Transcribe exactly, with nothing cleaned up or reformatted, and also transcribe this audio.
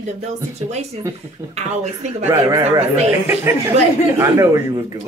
Of those situations, I always think about that every time Right, right, right, I say it. But I know where you was going.